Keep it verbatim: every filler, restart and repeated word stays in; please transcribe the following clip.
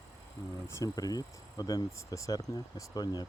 Всім привіт! одинадцяте серпня, Естонія.